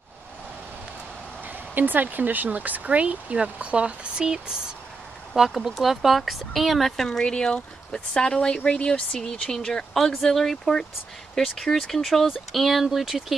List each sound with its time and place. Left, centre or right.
1.8 s speech: right
5.3 s speech: centre
7.1 s speech: centre